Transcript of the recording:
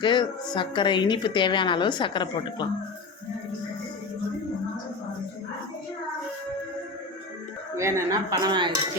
சர்க்கரை இனிப்பு தேவையான அளவு சர்க்கரை போட்டுக்கலாம். வேணும்னா பணம்.